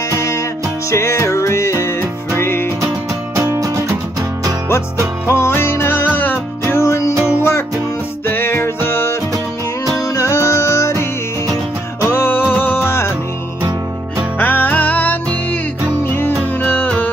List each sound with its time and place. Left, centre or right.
0.1 s music: left
3.3 s music: right
5.3 s music: left
6.7 s music: left
9.9 s music: left
12.0 s music: left
14.4 s music: left